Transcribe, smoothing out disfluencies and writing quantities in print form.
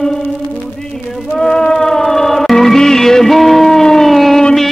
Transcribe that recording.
புதிய பூமி.